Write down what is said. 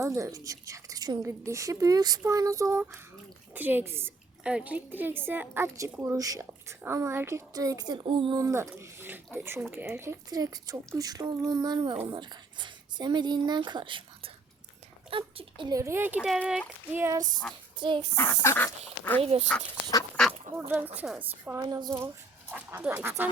Dövüş çıkacaktı. Çünkü dişi büyük Spinosaur T-Rex erkek T-Rex'e açık vuruş yaptı. Ama erkek T-Rex'in umrunda değil. Çünkü erkek T-Rex çok güçlü olduğundan ve onları sevmediğinden karışmadı. Azıcık ileriye giderek diğer T-Rex'i gösterecek. Burada bir tane Spinosaur. Burada iki tane.